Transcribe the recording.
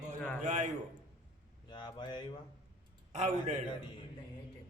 જો આવ્યો. આ ભાઈ આવ્યા. આ ઉડાડ્યો. ગાડી.